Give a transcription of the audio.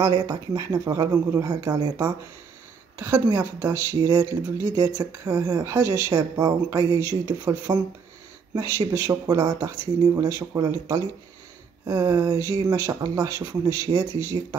كاليطه كيما حنا في الغرب نقولوا لها الكاليطه، تخدميها في الدار شيرات لوليداتك، حاجة شابه ونقيه، يجي يدب في الفم، محشي بالشوكولا à tartiner ولا شوكولا للطلي. يجي ما شاء الله. شوفوا هنا شيات يجي.